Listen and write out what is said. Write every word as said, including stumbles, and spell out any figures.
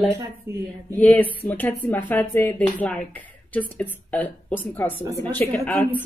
Yes, Motlatsi Mafatse. There's like just it's an awesome cast, so we're gonna check it out.